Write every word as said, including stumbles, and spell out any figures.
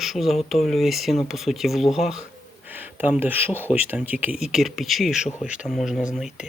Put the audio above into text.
Що заготовлює сіно, по суті, в лугах, там, де що хоч, там тільки і кирпичі, і що хоч там можна знайти.